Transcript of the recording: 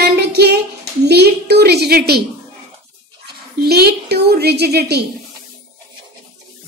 ध्यान रखिए, lead to rigidity, lead to rigidity.